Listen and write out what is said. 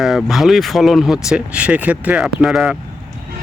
ভালোই ফলন হচ্ছে, সেক্ষেত্রে আপনারা